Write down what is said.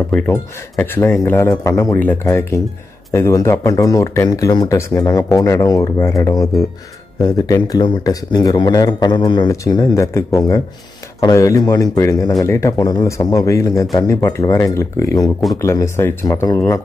போயிட்டோம். ஆக்சுவலாக எங்களால் பண்ண முடியல காயக்கிங். இது வந்து up and down ஒரு 10 கிலோமீட்டர்ஸுங்க. நாங்கள் போன இடம் ஒரு வேறு இடம். அது 10 கிலோமீட்டர்ஸ். நீங்கள் ரொம்ப நேரம் பண்ணணும்னு நினச்சிங்கன்னா இந்த இடத்துக்கு போங்க. ஆனால் ஏர்லி மார்னிங் போயிடுங்க. நாங்கள் லேட்டாக போனதுனால செம்ம வெயிலுங்க. தண்ணி பாட்டில் வேறு எங்களுக்கு இவங்க கொடுக்கல, மிஸ் ஆகிடுச்சு. மற்றவங்களுக்குலாம்.